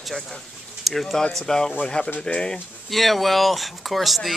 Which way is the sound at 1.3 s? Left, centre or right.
Centre.